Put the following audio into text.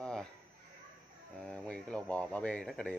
Nguyên cái lô bò 3B rất là đều.